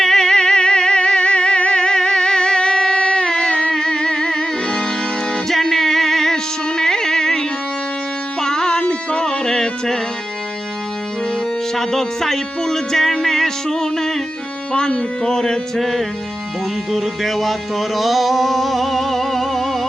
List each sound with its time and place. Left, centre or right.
0.0 s music: centre
11.7 s a sound: centre
13.2 s music: centre
15.8 s music: centre